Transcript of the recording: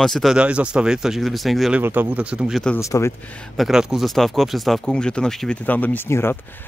Se tady dá i zastavit, takže kdybyste někdy jeli Vltavu, tak se tu můžete zastavit na krátkou zastávku a přestávku, můžete navštívit i tamhle místní hrad.